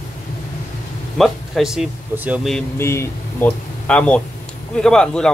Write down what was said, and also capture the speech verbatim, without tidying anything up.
Mất khay sim của Xiaomi Mi một A một. Quý vị các bạn vui lòng.